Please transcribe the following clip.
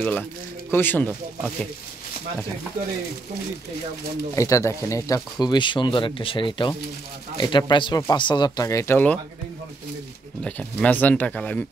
এগুলা খুবই সুন্দর। ওকে, এটা দেখেন, এটা খুবই সুন্দর একটা শাড়ি। এটার প্রাইস পড়বে 5000 টাকা। এটা হলো দেখেন ম্যাজেন্টা কালার।